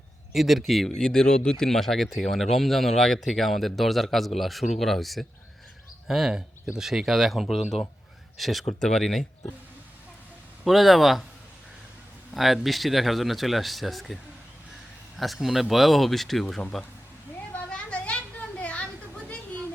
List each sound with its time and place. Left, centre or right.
0.3 s speech: centre
10.6 s speech: centre
12.3 s speech: centre
15.2 s speech: centre
17.7 s a sound: centre